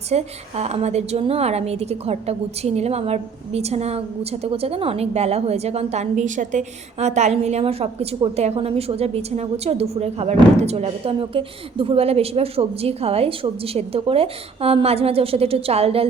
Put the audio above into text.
আমাদের জন্য। আর আমি এদিকে ঘরটা গুছিয়ে নিলাম। আমার বিছানা গুছাতে গোছাতে না অনেক বেলা হয়ে যায়, কারণ তানভীর সাথে তাল মিলিয়ে আমার সব কিছু করতে। এখন আমি সোজা বিছানা গুছিয়ে দুপুরের খাবার বানাতে চলে যাবো। তো আমি ওকে দুপুরবেলা বেশিরভাগ সবজি খাওয়াই, সবজি সেদ্ধ করে মাঝে মাঝে ওর সাথে একটু চাল ডাল।